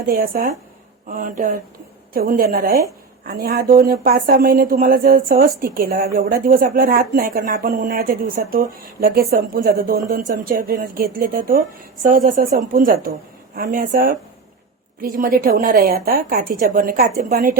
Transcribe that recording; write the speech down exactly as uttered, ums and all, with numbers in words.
असा ठेवून देणार आहे. आणि हा दोन पाच सहा महिने तुम्हाला जर सहज टिकेल, एवढा दिवस आपला राहत नाही, कारण आपण उन्हाळ्याच्या दिवसात तो लगेच संपून जातो. दोन दोन चमचे घेतले तर तो सहज असा संपून जातो. आम्ही असा फ्रीजमध्ये ठेवणार आहे आता काचेच्या बरणी, काचे बरणी.